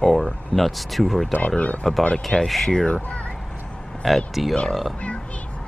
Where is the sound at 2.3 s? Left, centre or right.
Left.